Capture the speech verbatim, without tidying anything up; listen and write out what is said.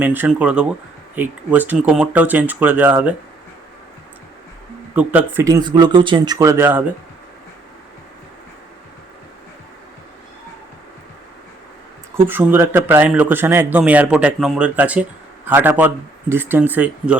Mention করে দেবো। এই ওয়েস্টার্ন কোমোডটাও চেঞ্জ করে দেওয়া হবে, টুকটাক ফিটিংসগুলোকেও চেঞ্জ করে দেওয়া হবে। খুব সুন্দর একটা প্রাইম লোকেশানে, একদম এয়ারপোর্ট এক নম্বরের কাছে, হাঁটা পথ ডিস্টেন্সে।